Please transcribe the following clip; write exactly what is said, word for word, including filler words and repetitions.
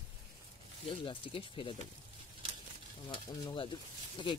Just গাছটিকে ফেলে দেবো। আমার অন্য গাছ থেকে।